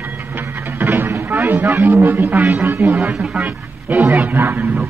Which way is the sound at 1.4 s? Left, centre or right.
Right.